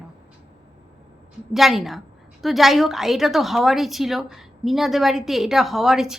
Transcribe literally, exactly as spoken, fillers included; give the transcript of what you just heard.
জানি না। তো যাই হোক, এটা তো হওয়ারই ছিল, মিনাদের বাড়িতে এটা হওয়ারই ছিল।